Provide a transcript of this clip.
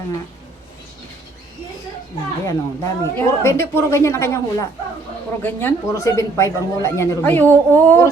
Nga. Ayan o, dami. Puro, hindi, puro ganyan ang kanyang hula. Puro ganyan? Puro 7.5 ang hula niya ni Ruby. Ay, oo. Puro.